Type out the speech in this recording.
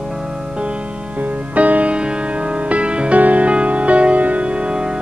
(no speech)